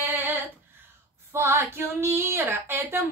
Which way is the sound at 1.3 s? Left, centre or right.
Right.